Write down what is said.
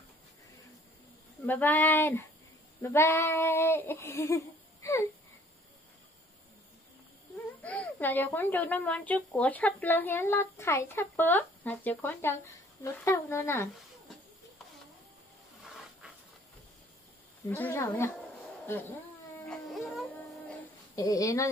Bye bye. Bye bye. Nó cho con cho nó món chứ của sắp lơ hiện lót thải sắp bớt. Nó cho con cho nó tao nó nè. Mình sao sao nha. Nó.